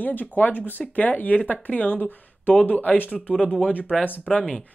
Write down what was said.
De código sequer e ele está criando toda a estrutura do WordPress para mim.